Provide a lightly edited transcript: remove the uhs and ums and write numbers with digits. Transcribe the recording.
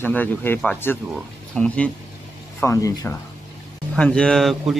现在就可以把机组重新放进去了。焊接固定。